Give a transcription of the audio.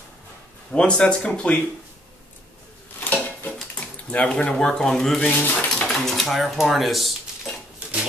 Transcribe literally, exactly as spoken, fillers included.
Once that's complete, now we're gonna work on moving the entire harness.